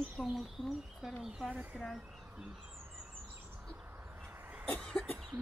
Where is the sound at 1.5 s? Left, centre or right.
Right.